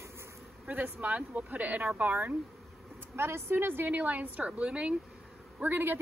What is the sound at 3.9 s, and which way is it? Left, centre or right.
Speech, right.